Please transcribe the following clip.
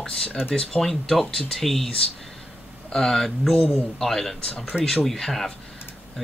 At this point, Dr. T's normal island. I'm pretty sure you have.